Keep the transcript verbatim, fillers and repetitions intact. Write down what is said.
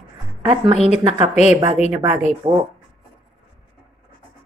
At mainit na kape, bagay na bagay po.